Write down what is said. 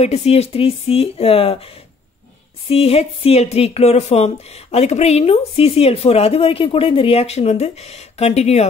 போயிட்டு CH3 CHCl3 chloroform, அதுக்கப்புறம் இன்னும் CCl4, அது வரைக்கும் கூட இந்த ரியாக்ஷன் வந்து கண்டினியூ.